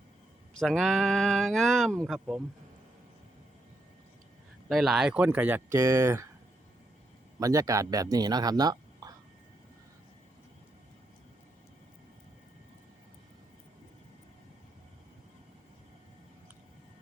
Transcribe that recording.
สง่างามครับผม หลายๆคนก็อยากเจอ บรรยากาศแบบนี้นะครับเนาะ